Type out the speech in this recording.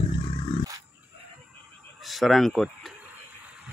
Sarangkot.